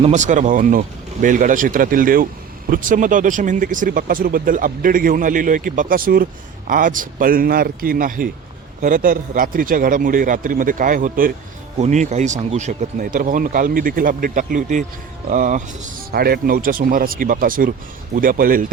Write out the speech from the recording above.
नमस्कार भावांनो, बैलगाडा क्षेत्रातील देव वृत्सम द्वादशम हिंद केसरी बकासूरबद्दल अपडेट घेऊन आलेलो आहे की बकासूर आज पळणार की नाही. खरं तर रात्रीच्या घडामोडी, रात्रीमध्ये काय होतोय कोणीही काही सांगू शकत नाही. तर भावांनो, काल मी देखील अपडेट टाकली होती 8:30-9च्या सुमारास की बकासूर उद्या पळेल.